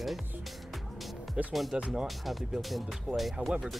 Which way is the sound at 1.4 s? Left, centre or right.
Right.